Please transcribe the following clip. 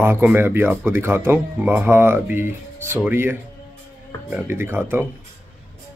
माहा को मैं अभी आपको दिखाता हूँ। माहा अभी सो रही है, मैं अभी दिखाता हूँ।